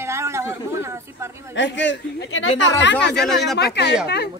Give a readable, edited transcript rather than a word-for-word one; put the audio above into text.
Las hormonas así para arriba. Es que tiene razón, yo le di una pastilla.